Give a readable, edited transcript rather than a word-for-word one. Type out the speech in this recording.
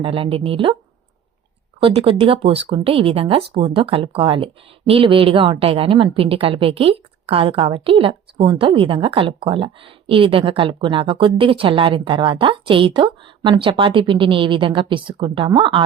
ఉండాలండి. నీళ్ళు కొద్ది కొద్దిగా పోసుకుంటూ ఈ విధంగా స్పూన్తో కలుపుకోవాలి. నీళ్ళు వేడిగా ఉంటాయి కానీ మన పిండి కలిపేకి కాదు కాబట్టి ఇలా స్పూన్తో ఈ విధంగా కలుపుకోవాలి. ఈ విధంగా కలుపుకున్నాక కొద్దిగా చల్లారిన తర్వాత చేయితో మనం చపాతీ పిండిని ఏ విధంగా పిసుక్కుంటామో ఆ